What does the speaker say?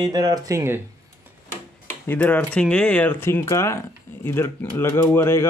इधर अर्थिंग है, इधर अर्थिंग है, अर्थिंग का इधर लगा हुआ रहेगा।